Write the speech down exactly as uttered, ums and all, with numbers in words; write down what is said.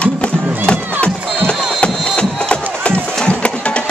Gryffindor.